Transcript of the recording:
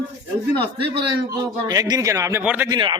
একদিন আসতেই পারে, আমি কোনো কারণে। একদিন কেন? আপনি প্রত্যেক দিন।